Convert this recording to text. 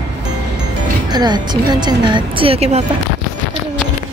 하루 아침 산책 나왔지? 여기 봐봐. 하루.